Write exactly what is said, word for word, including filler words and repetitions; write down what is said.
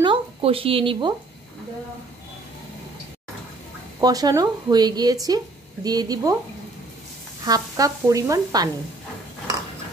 কষিয়ে নিব। কষানো হয়ে গিয়েছে, দিয়ে দিব হাফ কাপ পরিমাণ পানি।